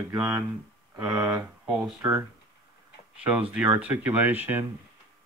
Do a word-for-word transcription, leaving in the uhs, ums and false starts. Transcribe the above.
The gun uh, holster shows the articulation.